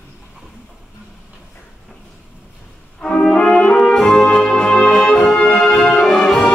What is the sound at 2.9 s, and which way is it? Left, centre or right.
Brass instrument, left.